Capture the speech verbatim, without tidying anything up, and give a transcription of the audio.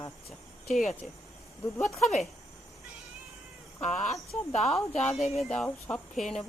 আচ্ছা ঠিক আছে, দুধ ভাত খাবে? আচ্ছা দাও, যা দেবে দাও, সব খেয়ে নেবো।